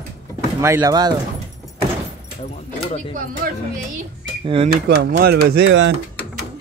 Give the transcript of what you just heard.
Más lavado. Mi único amor, subí ahí. El único amor, pues sí, va.